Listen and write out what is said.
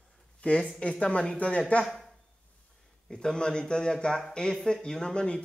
Que es esta manita de acá. Esta manita de acá, F y una manita.